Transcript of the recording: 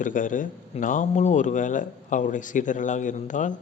இருக்காரு. நாமளும் ஒரு வேளை அவருடைய சீடர்களாக இருந்தால்.